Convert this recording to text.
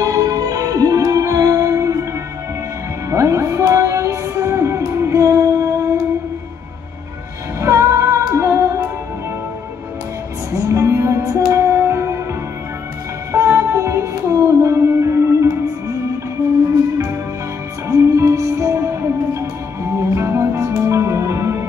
为灰心间，不能情若真，不必苦弄自困，纵已失去，亦可再揾。